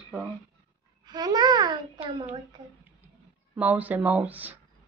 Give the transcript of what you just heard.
है ना, क्या माउस? माउस है, माउस।